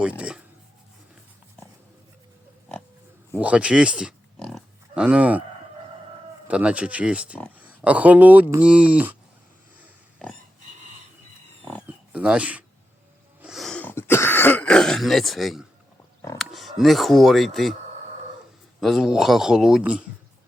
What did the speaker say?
Ти. Вуха чисті. А ну, та наче чисті. А холодні. Знаєш, не цей. Не хворий ти. Раз вуха холодні.